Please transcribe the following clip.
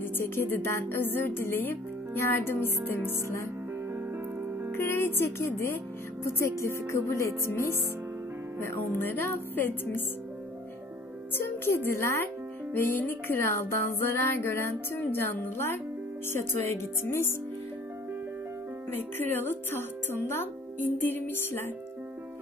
Kraliçe kediden özür dileyip yardım istemişler. Kraliçe kedi bu teklifi kabul etmiş ve onları affetmiş. Tüm kediler ve yeni kraldan zarar gören tüm canlılar şatoya gitmiş ve kralı tahtından indirmişler.